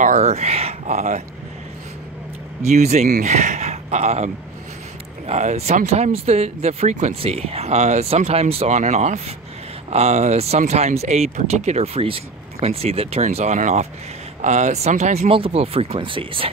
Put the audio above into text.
Are using sometimes the frequency, sometimes on and off, sometimes a particular frequency that turns on and off, sometimes multiple frequencies.